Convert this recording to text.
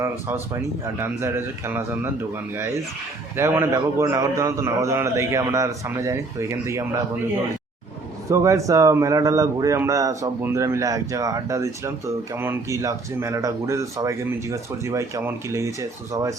সাহস পাইনি। আর ডান সাইডে আছে খেলনা টেলনার দোকান গাইজ। যাই হোক, মানে ব্যাপক করে নাগরদোলনা, তো নাগরদোলনাটা দেখে আমরা আর সামনে যাইনি। তো এখান থেকে আমরা বন্ধু। তো গাইজ, মেলা টেলা ঘুরে আমরা সব বন্ধুরা মিলে এক জায়গায় আড্ডা দিচ্ছিলাম। তো কেমন কি লাগছে মেলাটা ঘুরে, তো সবাইকে আমি জিজ্ঞেস করছি ভাই কেমন কি লেগেছে। তো সবাই।